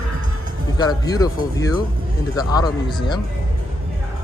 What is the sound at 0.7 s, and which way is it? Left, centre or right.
Speech, centre.